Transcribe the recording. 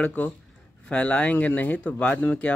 को फैलाएंगे नहीं तो बाद में क्या।